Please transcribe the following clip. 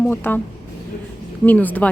Мота. Мінус 2.